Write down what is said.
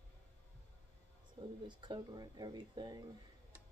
So it's just covering everything.